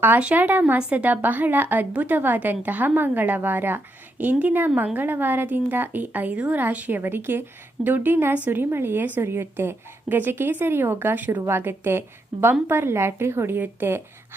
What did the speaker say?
ಆಷಾಢ ಮಾಸದ ಬಹಳ ಅದ್ಭುತವಾದಂತಹ ಮಂಗಳವಾರ. ಇಂದಿನ ಮಂಗಳವಾರದಿಂದ ಈ ಐದು ರಾಶಿಯವರಿಗೆ ದುಡ್ಡಿನ ಸುರಿಮಳೆಯೇ ಸುರಿಯುತ್ತೆ. ಗಜಕೇಸರಿ ಯೋಗ ಶುರುವಾಗುತ್ತೆ. ಬಂಪರ್ ಲ್ಯಾಟ್ರಿ ಹೊಡೆಯುತ್ತೆ.